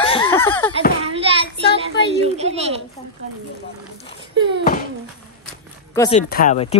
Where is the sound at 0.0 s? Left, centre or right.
Centre.